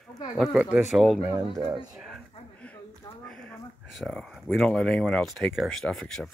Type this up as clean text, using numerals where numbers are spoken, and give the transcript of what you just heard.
Look what this old man does. So we don't let anyone else take our stuff except